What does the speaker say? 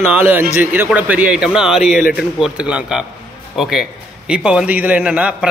4 5, இதை கூட பெரிய ஐட்டம்னா 6 7 8ன்னு கோர்த்துக்கலாம்க்கா. ஓகே, இப்போ வந்து இதில் என்னென்னா